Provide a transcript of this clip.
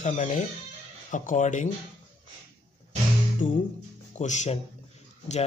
मैंने according to question.